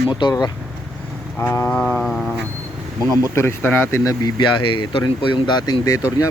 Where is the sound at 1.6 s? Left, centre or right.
Centre.